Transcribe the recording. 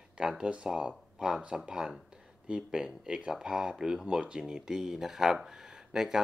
การทดสอบความสัมพันธ์ที่เป็นเอกภาพหรือ homogeneity นะครับ ในการ